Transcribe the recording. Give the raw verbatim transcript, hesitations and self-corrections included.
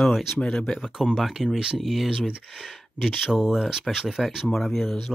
It's made a bit of a comeback in recent years with digital uh, special effects and what have you. There's